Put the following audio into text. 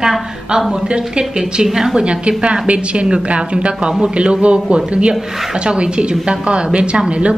Cao. Một thiết kế chính hãng của nhà Kepa. Bên trên ngực áo chúng ta có một cái logo của thương hiệu và cho quý chị chúng ta coi ở bên trong này, lớp.